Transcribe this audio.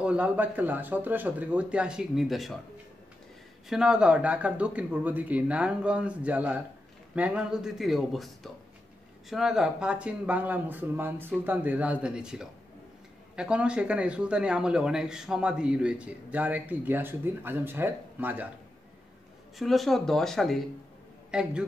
ও লালবাগ কেল্লা 17 শতকের ঐতিহাসিক নিদর্শন। সোনারগাঁও ঢাকার দক্ষিণ পূর্ব দিকে নারায়ণগঞ্জ জেলার মেঘনা নদীর তীরে অবস্থিত। সোনারগাঁও প্রাচীন বাংলা মুসলমান সুলতানদের রাজধানী ছিল। এখনও সেখানে সুলতানি আমলে অনেক সমাধি রয়েছে, যার একটি গিয়াসউদ্দিন আজম শাহের মাজার। 1610 সালে এক